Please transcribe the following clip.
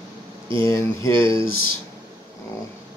In his